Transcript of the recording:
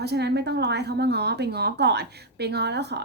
ราะฉะนั้นไม่ต้องรอให้เขามาง้อไปง้อก่อน ไปง้อแล้วขอ